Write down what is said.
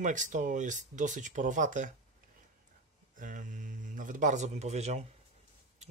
Gumex to jest dosyć porowate, nawet bardzo bym powiedział.